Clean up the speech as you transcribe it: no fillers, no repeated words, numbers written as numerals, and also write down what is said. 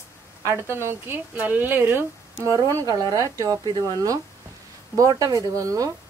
അടുത്ത നോക്കി നല്ലൊരു maroon colour top ഇത് വന്നു, ബോട്ടം ഇത് വന്നു.